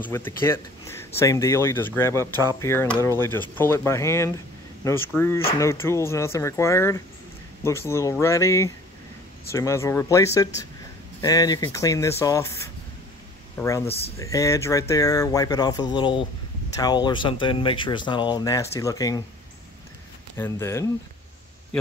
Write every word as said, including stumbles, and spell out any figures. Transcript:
With the kit, same deal, you just grab up top here and literally just pull it by hand. No screws, no tools, nothing required. Looks a little ruddy, so you might as well replace it. And you can clean this off around this edge right there, wipe it off with a little towel or something, make sure it's not all nasty looking. And then